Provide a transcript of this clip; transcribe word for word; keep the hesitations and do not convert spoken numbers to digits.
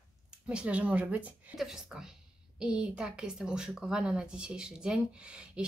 Myślę, że może być. I to wszystko. I tak jestem uszykowana na dzisiejszy dzień.